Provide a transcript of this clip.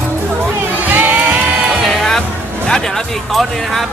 โอเคครับ แล้วเดี๋ยวเรามีอีกโต๊ะหนึงนะครับ